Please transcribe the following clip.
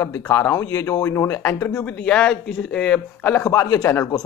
दिखा रहा हूँ। ये जो इन्होंने इंटरव्यू भी दिया है किसी अल अखबारिया चैनल को।